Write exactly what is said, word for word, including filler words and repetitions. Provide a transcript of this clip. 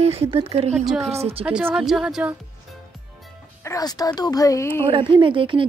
खिदमत कर रही हूँ फिर से चिकन की। रास्ता दो भाई। और अभी मैं देखने।